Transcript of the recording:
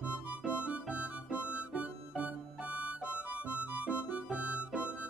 (no speech)